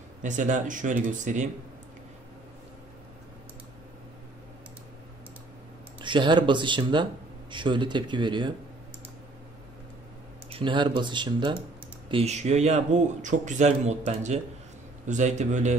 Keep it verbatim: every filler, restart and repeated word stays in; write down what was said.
Mesela şöyle göstereyim. Tuşa her basışımda şöyle tepki veriyor. Şunu her basışımda değişiyor. Ya bu çok güzel bir mod bence. Özellikle böyle.